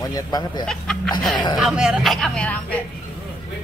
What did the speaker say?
Monyet banget ya. Kamera sampai.